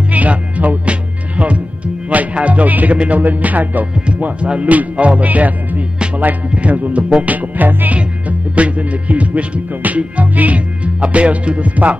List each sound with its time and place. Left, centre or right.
0.1 s music: right
3.0 s speech: right
4.4 s music: right
6.5 s speech: right
7.5 s music: right